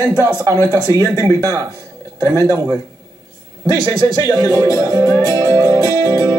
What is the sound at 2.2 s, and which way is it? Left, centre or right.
Music, right.